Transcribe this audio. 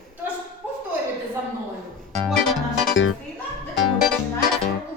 Тож повторюйте за мною. Кожна наша частина, яку ми починаємо.